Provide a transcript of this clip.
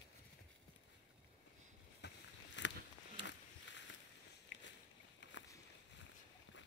(no speech)